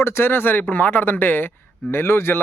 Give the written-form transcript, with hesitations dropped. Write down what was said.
చేరినా సరే ఇప్పుడు మాట్లాడుతుంటే నెల్లూరు జిల్లా.